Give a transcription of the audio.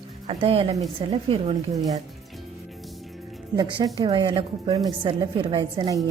आता याला मिक्सरला फिरवून घेऊयात. लक्षात ठेवा, याला खूप वेळ मिक्सरला फिरवायचं नाही.